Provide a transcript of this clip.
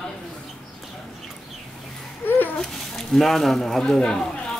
না না না, হাত দেওয়া যাবে না।